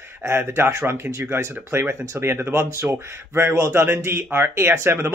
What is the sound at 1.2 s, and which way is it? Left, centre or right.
Speech, right.